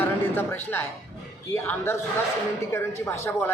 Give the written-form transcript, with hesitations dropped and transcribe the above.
कारंडेंचा प्रश्न आहे की आमदारसुद्धा सिमेंटीकरणची भाषा बोलायला.